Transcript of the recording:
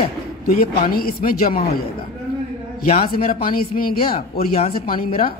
तो ये पानी इसमें जमा हो जाएगा। यहाँ से मेरा पानी इसमें गया और यहाँ से पानी मेरा।